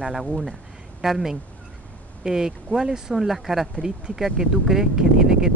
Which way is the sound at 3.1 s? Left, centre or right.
Centre.